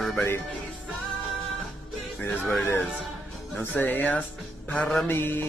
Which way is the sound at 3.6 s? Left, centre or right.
Left.